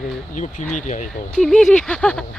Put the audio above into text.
이거 비밀이야, 이거. 비밀이야.